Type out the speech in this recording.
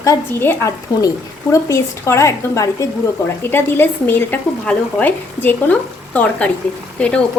জিরে আর ধনে পুরো পেস্ট করা, একদম বাড়িতে গুঁড়ো করা। এটা দিলে স্মেলটা খুব ভালো হয় যে কোনো তরকারিতে। তো এটা ওপর।